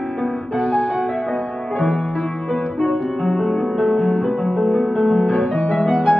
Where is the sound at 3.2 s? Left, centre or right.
Centre.